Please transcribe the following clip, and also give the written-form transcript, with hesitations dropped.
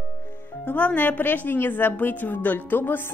Главное прежде не забыть вдоль тубуса.